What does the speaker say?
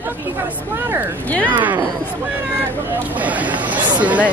Look, you got a splatter. Yeah. Splatter. Slay.